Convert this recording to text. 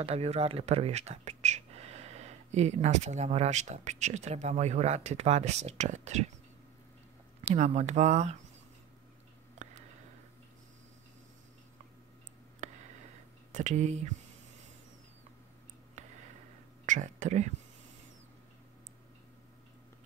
Da bi uradili prvi štapić. I nastavljamo raditi štapiće. Trebamo ih uraditi 24. Imamo 2, 3, 4.